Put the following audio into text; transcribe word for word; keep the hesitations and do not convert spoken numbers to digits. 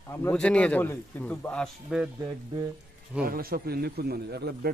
বুঝে নিয়ে যাবে। বলি, কিন্তু আসবে, দেখবে, এগুলো সব কিছু নিখুঁত মানে এগুলো।